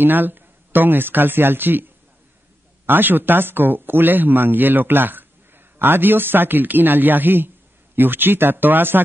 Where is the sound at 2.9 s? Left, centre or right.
Right.